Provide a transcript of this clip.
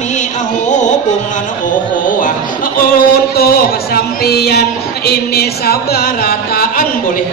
Hubungan ukhuwah untuk sampian ini sabarataan boleh.